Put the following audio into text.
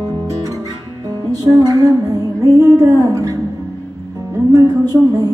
你成为了美丽的人们口中美。